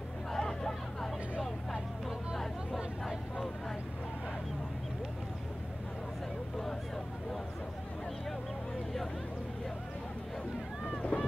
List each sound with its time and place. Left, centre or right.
0.3 s vehicle: centre
11.0 s boat: left